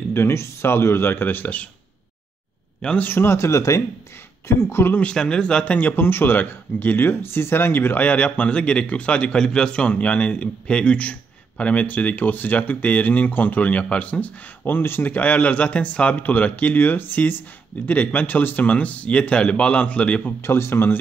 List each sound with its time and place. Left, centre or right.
0.1 s speech: left
3.0 s speech: left
5.1 s a man's voice: centre
5.8 s a man's voice: left
20.2 s speech: left